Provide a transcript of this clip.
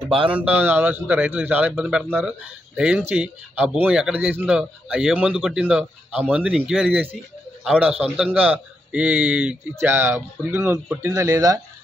బాగానే ఉంటామని ఆలోచనతో రైతులు చాలా ఇబ్బంది పెడుతున్నారు. దయించి ఆ భూమి ఎక్కడ చేసిందో, ఆ ఏ మందు కొట్టిందో ఆ మందుని ఎంక్వైరీ చేసి ఆవిడ సొంతంగా ఈ పురుగుల మందు కొట్టిందా లేదా.